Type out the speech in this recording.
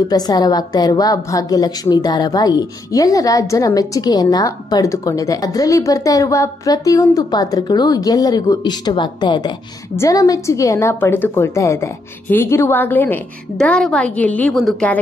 ಪ್ರಸಾರವಾಗ್ತಾ ಇರುವ ಭಾಗ್ಯಲಕ್ಷ್ಮಿ ಧಾರಾವಾಹಿ ಎಲ್ಲರ ಜನ ಮೆಚ್ಚುಗೆಯನ್ನ ಪಡೆದುಕೊಂಡಿದೆ. ಅದರಲ್ಲಿ ಬರ್ತಾ ಇರುವ ಪ್ರತಿಯೊಂದು ಪಾತ್ರಗಳು ಎಲ್ಲರಿಗೂ ಇಷ್ಟವಾಗ್ತಾ ಇದೆ, ಜನ ಮೆಚ್ಚುಗೆಯನ್ನ ಪಡೆದುಕೊಳ್ತಾ ಇದೆ. ಹೀಗಿರುವಾಗ್ಲೇನೆ ಧಾರಾವಾಹಿಯಲ್ಲಿ ಒಂದು